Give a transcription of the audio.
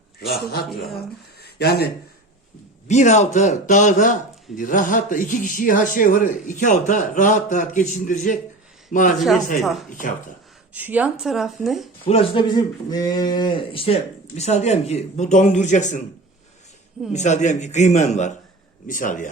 Rahat rahat. Yani bir hafta dağda rahat iki kişiyi aşağı yukarı 2 hafta rahat rahat geçindirecek malzeme 2 hafta. sayılır. 2 hafta. Şu yan taraf ne? Burası da bizim işte misal diyelim ki bu donduracaksın. Misal diyelim ki kıyman var. Misal yani.